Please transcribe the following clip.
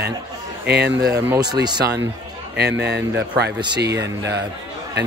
And the mostly sun, and then the privacy and